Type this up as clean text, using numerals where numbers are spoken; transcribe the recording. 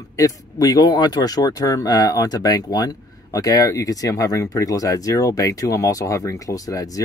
If we go onto our short term, onto bank 1, okay, you can see I'm hovering pretty close at 0. Bank 2, I'm also hovering close to that 0.